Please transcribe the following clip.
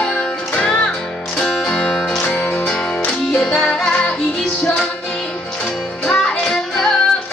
うか。言えたら一緒に帰ろう。